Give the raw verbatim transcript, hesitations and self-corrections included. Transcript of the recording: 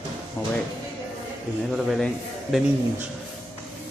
Vamos a ver primero el Belén de niños.